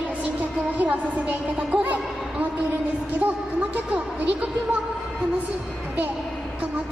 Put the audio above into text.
新曲を披露させていただこうと思っているんですけど、この曲は振りコピも楽しい曲で、この